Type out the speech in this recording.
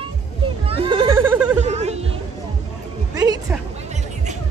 Beta.